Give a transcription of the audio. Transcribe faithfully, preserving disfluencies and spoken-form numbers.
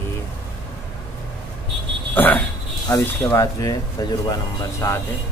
अब इसके बाद जो है तजुर्बा नंबर सात है।